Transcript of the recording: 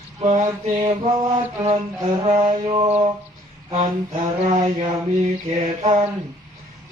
มา เต ภวัตวันตราโย อันตรายอย่ามีแก่ท่าน